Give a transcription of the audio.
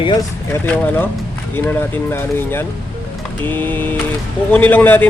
Guys, ito yung ano, hindi na natin na ano yan. Kukunin lang natin.